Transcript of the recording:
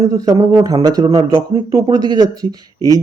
কিন্তু তেমন কোনো ঠান্ডা ছিল না। আর যখন একটু উপরের দিকে যাচ্ছি, এই।